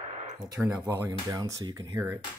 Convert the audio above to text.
I'll turn that volume down so you can hear it.